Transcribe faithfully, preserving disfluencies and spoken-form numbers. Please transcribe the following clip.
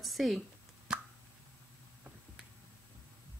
See.